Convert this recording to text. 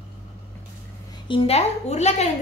இந்த உருளைக்கிழங்கு.